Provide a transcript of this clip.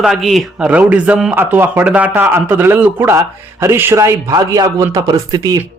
Rowdyism ಅಥವಾ ಹೊಡೆದಾಟ ಅಂತದ್ರಲ್ಲೂ ಕೂಡ ಹರೀಶ್ ರಾಯ್ ಭಾಗಿಯಾಗುವಂತ ಪರಿಸ್ಥಿತಿ.